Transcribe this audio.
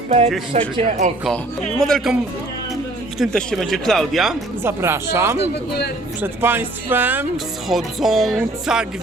P trzecie oko. Modelką w tym teście będzie Klaudia. Zapraszam. Przed Państwem wschodząca.